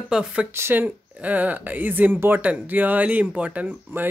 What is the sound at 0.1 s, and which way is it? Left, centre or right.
Speech, centre.